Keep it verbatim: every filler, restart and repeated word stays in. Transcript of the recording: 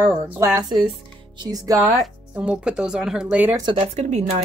Or glasses she's got, and we'll put those on her later. So that's gonna be nice.